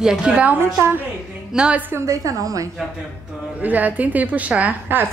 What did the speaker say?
E aqui vai aumentar. Não, esse aqui não deita não, mãe. Já tentou, né? Já tentei puxar. Ah,